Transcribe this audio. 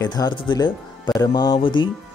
യഥാർത്ഥത്തിൽ പരമാവധി